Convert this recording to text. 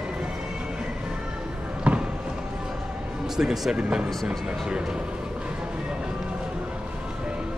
I was thinking Seven Deadly Sins next year.